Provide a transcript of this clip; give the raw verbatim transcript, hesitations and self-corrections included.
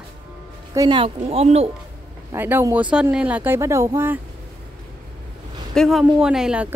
Cây nào cũng ôm nụ. Đấy, đầu mùa xuân nên là cây bắt đầu hoa. Cây hoa mua này là